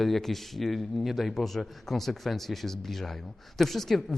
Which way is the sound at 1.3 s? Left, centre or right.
Centre.